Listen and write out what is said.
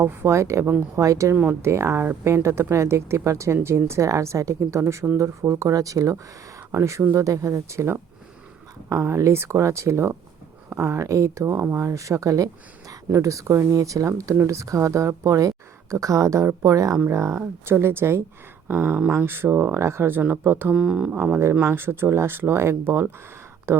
Off white এবং হোয়াইটের মধ্যে। আর প্যান্টটা তো আপনারা দেখতে পাচ্ছেন জিন্সের, আর সাইডে কিন্তু অনেক সুন্দর ফুল করা ছিল, অনেক সুন্দর দেখা যাচ্ছিল, আর লেস করা ছিল। আর এই তো আমার সকালে নুডলস করে নিয়েছিলাম। তো নুডলস খাওয়া দাওয়ার পরে আমরা চলে যাই মাংস রাখার জন্য। প্রথম আমাদের মাংস চলে আসলো এক বল। তো।